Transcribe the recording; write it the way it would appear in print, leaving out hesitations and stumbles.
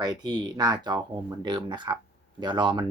ไปที่หน้าจอ home เหมือนเดิมนะครับ เดี๋ยวรอมัน